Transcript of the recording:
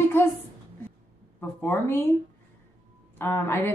Because before me, I didn't.